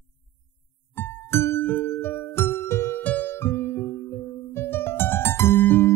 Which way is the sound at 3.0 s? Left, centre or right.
Left.